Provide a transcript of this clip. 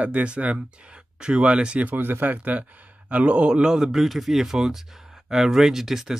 This true wireless earphones, the fact that a lot of the Bluetooth earphones range distance.